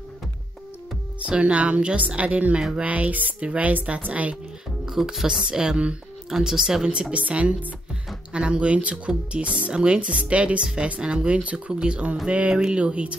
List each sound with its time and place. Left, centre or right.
1.2 s speech: right
4.8 s speech: centre